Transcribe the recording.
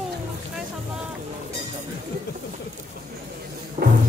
お疲れ様。